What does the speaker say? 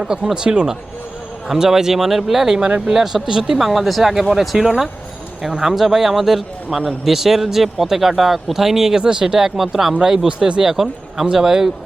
কখনো ছিল না। হামজা ভাই যে মানের প্লেয়ার, এই মানের প্লেয়ার সত্যি সত্যি বাংলাদেশে আগে পরে ছিল না। এখন হামজা ভাই আমাদের মানে দেশের যে পতাকাটা কোথায় নিয়ে গেছে সেটা একমাত্র আমরাই বুঝতেছি এখন। হামজা ভাই।